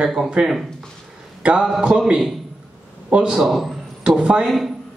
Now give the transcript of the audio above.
Confirm. God called me also to find.